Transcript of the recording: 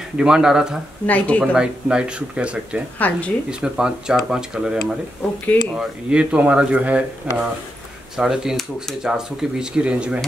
Demand आ रहा था, इसको अपन नाइटी का। नाइट सूट कह सकते हैं। हाँ जी। इसमें 4-5 कलर है हमारे। ओके। और ये तो हमारा जो है 350 से 400 के बीच की रेंज में है।